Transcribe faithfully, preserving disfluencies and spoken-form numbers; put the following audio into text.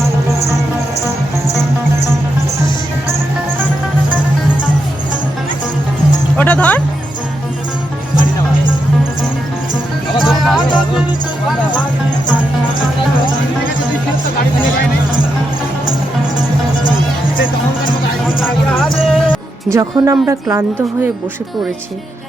ওটা ধর। যখন আমরা ক্লান্ত হয়ে বসে পড়েছি।